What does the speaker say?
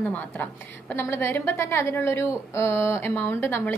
മാത്രം. അപ്പം നമ്മൾ വരുമ്പോൾ തന്നെ അതിനുള്ളൊരു എമൗണ്ട് നമ്മൾ